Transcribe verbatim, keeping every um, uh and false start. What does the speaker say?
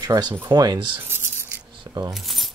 Try some coins. So.